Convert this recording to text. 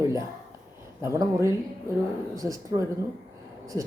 ഇല്ല. നമ്മുടെ മുറിയിൽ ഒരു സിസ്റ്റർ വരുന്നു.